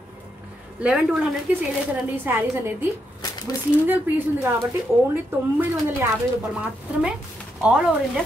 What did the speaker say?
1100-1200కి sale చేశారండి ఈ శారీస్ అనేది. ఇప్పుడు సింగిల్ పీస్ ఉంది కాబట్టి ఓన్లీ 950 రూపాయలు మాత్రమే, ఆల్ ఓవర్ ఇండియా.